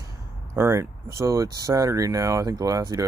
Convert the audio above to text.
Alright, so it's Saturday now. I think the last video